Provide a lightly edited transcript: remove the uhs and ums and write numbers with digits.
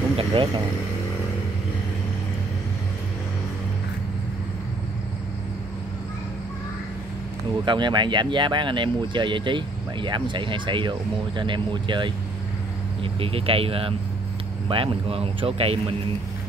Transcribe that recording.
Bốn cành rớt không. Nuôi công nha bạn, giảm giá bán anh em mua chơi giải trí, bạn giảm sậy hay sậy đồ mua cho anh em mua chơi. Nhiều khi cái cây mình bán mình còn một số cây mình.